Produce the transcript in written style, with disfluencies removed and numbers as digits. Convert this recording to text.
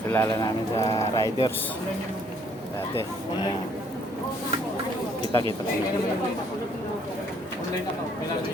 Kilala namin sa Riders. Dati. Ayan. Kita-kita kami dito.